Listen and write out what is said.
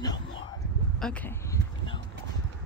No more. Okay. No more.